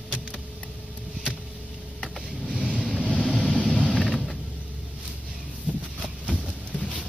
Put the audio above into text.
(no speech)